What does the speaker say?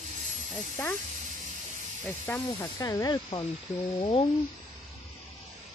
Ahí está. Estamos acá en el panteón.